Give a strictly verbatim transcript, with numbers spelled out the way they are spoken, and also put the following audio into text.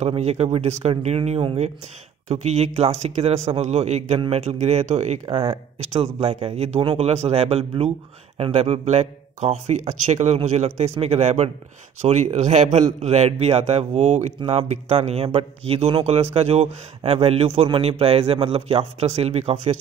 में ये कभी डिसकंटिन्यू नहीं होंगे, क्योंकि ये क्लासिक की तरह समझ लो, एक gun metal grey है तो एक स्टेल्थ ब्लैक है। ये दोनों colours rebel blue and rebel black काफ़ी अच्छे कलर मुझे लगते हैं। इसमें एक rebel sorry rebel red भी आता है, वो इतना बिकता नहीं है, बट ये दोनों कलर्स का जो value for money price है, मतलब कि आफ्टर सेल भी काफ़ी।